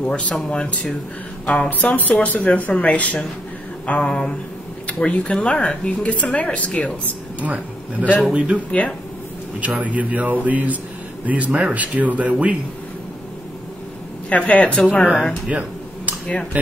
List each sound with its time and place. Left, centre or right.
0.0 s speech: left
7.3 s speech: right
8.3 s speech: right
9.6 s speech: right
14.3 s speech: left
15.5 s speech: right